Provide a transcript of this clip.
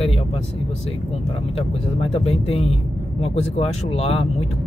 Material para você comprar muita coisa, mas também tem uma coisa que eu acho lá muito.